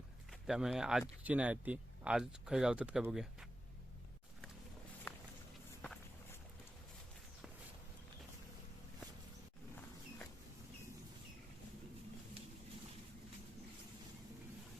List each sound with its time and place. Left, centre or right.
0.3 s speech: centre